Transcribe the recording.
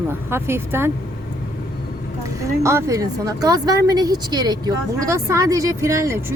Hafiften. Gaz veremiyorum. Aferin sana. Gaz vermene hiç gerek yok. Burada Gaz vermiyorum. sadece frenle. Çünkü